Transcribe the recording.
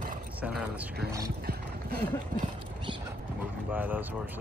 Center of the screen. Moving by those horses.